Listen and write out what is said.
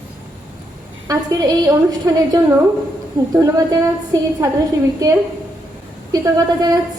আজকের এই অনুষ্ঠানের জন্য ধন্যবাদ জানাচ্ছি ছাত্র শিবিরকে, কৃতজ্ঞতা জানাচ্ছি।